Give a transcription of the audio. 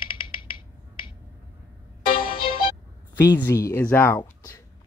Feezy is out.